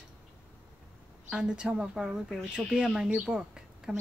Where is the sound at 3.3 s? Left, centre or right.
Centre.